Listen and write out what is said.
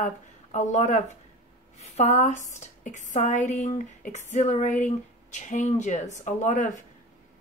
A lot of fast, exciting, exhilarating changes, a lot of